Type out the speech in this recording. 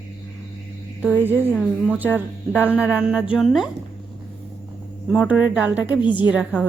তো এই যে মোচার ডালনা রান্নার জন্যে মটরের ডালটাকে ভিজিয়ে রাখা।